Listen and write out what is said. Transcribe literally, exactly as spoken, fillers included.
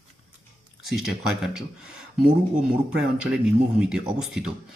সৃষ্টি হয় ক্ষয়কার্য। মরু ও মরুপ্রায় অঞ্চলের নিম্নভূমিতে অবস্থিত।